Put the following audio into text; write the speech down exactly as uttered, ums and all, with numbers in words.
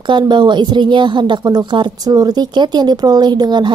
Bahwa istrinya hendak menukar seluruh tiket yang diperoleh dengan.